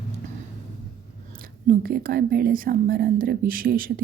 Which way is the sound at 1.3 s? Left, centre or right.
Right.